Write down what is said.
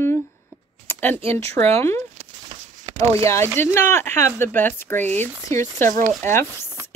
An interim. Oh yeah, I did not have the best grades. Here's several F's.